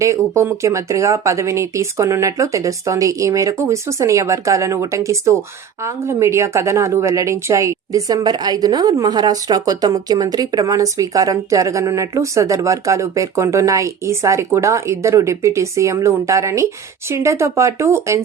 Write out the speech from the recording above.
ఉప ముఖ్యమంత్రిగా పదవిని తీసుకోనున్నట్లు తెలుస్తోంది. ఈ మేరకు విశ్వసనీయ వర్గాలను ఉటంకిస్తూ ఆంగ్ల మీడియా కథనాలు వెల్లడించాయి. డిసెంబర్ 5న మహారాష్ట్ర కొత్త ముఖ్యమంత్రి ప్రమాణ స్వీకారం జరగనున్నట్లు సదర్ వర్గాలు పేర్కొంటున్నాయి. ఈసారి కూడా ఇద్దరు డిప్యూటీ సీఎంలు ఉంటారని, షిండేతో పాటు ఎన్.